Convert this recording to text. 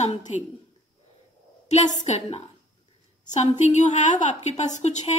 Something, plus करना। Something you have, आपके पास कुछ है।